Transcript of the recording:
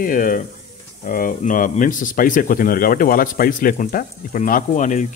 Means spice ఎక్కువ తిన్నారు కాబట్టి వాళ్ళకి స్పైస్ లేకుండా ఇప్పుడు నాకు అనిల్కి.